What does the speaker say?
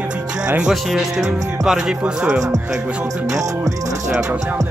A im głośniej jest, tym bardziej pulsują te głośniki, nie? Czy jakoś.